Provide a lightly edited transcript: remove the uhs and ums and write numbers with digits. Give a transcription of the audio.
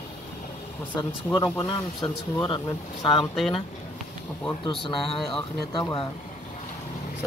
ម៉ាស៊ីនស្ងួតបងប្អូនណាម៉ាស៊ីនស្ងួតអត់មានសើមទេណាបងប្អូនទស្សនាឲ្យអស់គ្នាទៅបាទ។